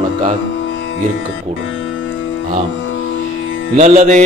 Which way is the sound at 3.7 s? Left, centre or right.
Right.